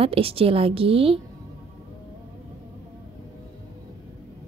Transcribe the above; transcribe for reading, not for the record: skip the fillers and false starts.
SC lagi.